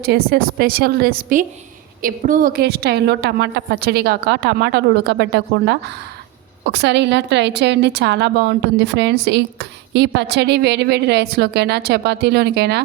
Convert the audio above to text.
చేసే special recipe ఎప్పుడూ ఒకే స్టైల్లో టమాటా పచ్చడి కాక టమాటాలు ఉడకబెట్టకుండా ఒకసారి ఇలా ట్రై చేయండి, చాలా బాగుంటుంది ఫ్రెండ్స్. ఈ పచ్చడి వేడి వేడి రైస్లోకైనా చపాతీలోనికైనా.